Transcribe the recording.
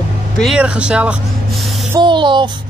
Berengezellig, vol lof.